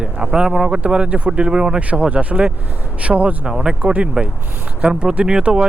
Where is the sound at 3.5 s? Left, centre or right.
Centre.